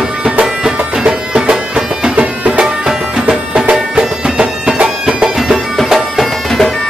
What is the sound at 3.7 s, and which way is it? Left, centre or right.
Bagpipes, right.